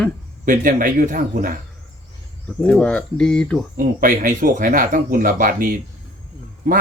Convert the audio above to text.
เป็นจังไดอยู่ทางพุ่นน่ะ โอ้ ที่ว่า ดีตัว ไปให้โชคให้ลาภทั้งพุ่นละบาดนี้